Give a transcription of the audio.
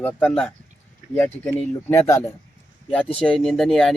भक्तांना या ठिकाणी लुटण्यात आलं. हे अतिशय निंदनीय आणि.